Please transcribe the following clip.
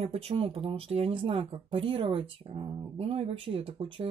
Почему? Потому что я не знаю, как парировать. Ну и вообще я такой человек.